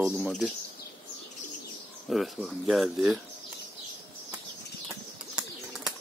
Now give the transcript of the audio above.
Oğlum hadi. Evet bakın geldi.